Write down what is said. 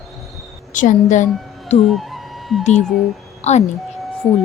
ચંદન, ધૂપ, દીવો અને ફૂલો.